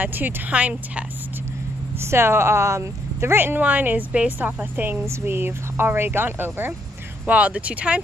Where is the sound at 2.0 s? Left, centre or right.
Right.